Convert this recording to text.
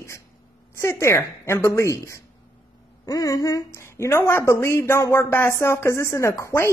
Sit there and believe. You know why believe don't work by itself? Because it's an equation.